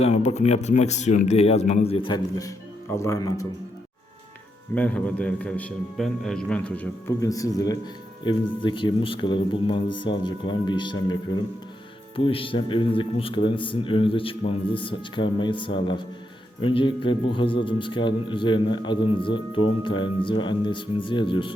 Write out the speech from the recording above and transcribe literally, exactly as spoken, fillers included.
Bakım yaptırmak istiyorum diye yazmanız yeterlidir. Allah'a emanet olun. Merhaba değerli kardeşlerim, ben Ercüment Hoca. Bugün sizlere evinizdeki muskaları bulmanızı sağlayacak olan bir işlem yapıyorum. Bu işlem evinizdeki muskaların sizin önünüze çıkmanızı çıkarmayı sağlar. Öncelikle bu hazırladığımız kağıdın üzerine adınızı, doğum tarihinizi ve anne isminizi yazıyorsunuz.